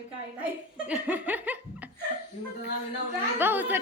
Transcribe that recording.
काय नाही. भाऊचं.